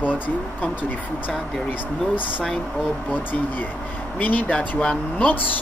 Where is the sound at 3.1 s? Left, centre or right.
Left.